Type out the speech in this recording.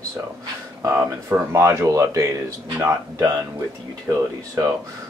So, and the module update is not done with the utility. So.